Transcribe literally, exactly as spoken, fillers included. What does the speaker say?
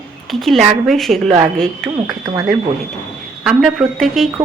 কি কি লাগবে সেগুলো আগে একটু মুখে তোমাদের বলে দিই। আমরা প্রত্যেকেই খুব।